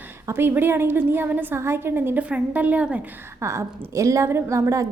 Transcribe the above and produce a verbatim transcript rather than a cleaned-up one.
അപ്പോൾ ഇവിടെയാണെങ്കിലും നീ അവനെ സഹായിക്കണ്ടേ, നിന്റെ ഫ്രണ്ടല്ലേ അവൻ. എല്ലാവരും നമ്മുടെ.